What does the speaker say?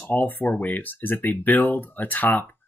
All four waves is that they build atop